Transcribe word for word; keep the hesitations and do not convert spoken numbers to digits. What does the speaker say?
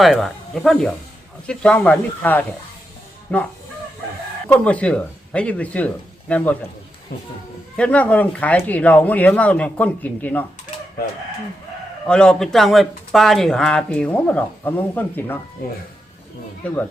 ร้อยบาทได้พันเดียวสิบสองบาทมีค่าแท้ เนาะ คนบ่ซื้อไผสิไปซื้อแม่นบ่ซั่น เฮ็ดมาก็ต้องขายที่เรามื้อนี้เฮ็ดมาก็ต้องคนกินที่เนาะ ครับ เอาเราไปตั้งไว้ป่านี่ห้าปีก็บ่หมดดอกก็บ่มีคนกินเนาะ อืม จังว่า